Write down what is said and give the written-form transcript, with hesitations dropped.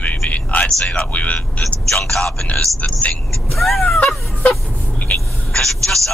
Movie, I'd say that we were John Carpenter's The Thing. Because just